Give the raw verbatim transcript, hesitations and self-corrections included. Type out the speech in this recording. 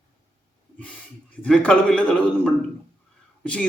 ഇതിനേക്കാൾ വലിയ തെളിവൊന്നും വേണ്ടല്ലോ. പക്ഷേ.